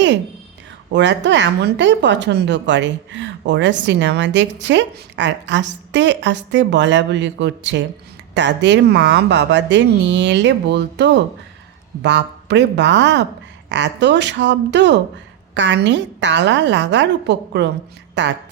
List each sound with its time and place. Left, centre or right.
0.9 s a woman's voice: right